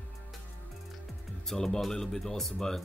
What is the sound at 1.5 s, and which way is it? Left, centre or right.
Speech, centre.